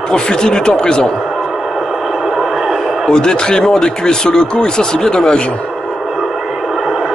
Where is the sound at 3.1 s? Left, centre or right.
Centre.